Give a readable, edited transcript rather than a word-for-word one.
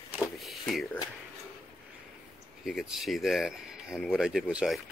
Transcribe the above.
Over here, you could see that. And what I did was I